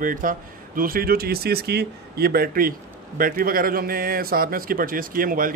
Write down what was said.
Wait था। दूसरी जो चीज़ थी इसकी, ये बैटरी वगैरह जो हमने साथ में इसकी परचेज़ की है मोबाइल।